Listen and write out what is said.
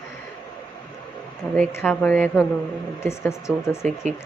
তাদের খাবার এখনও ডিসকাস চলতেছে কি।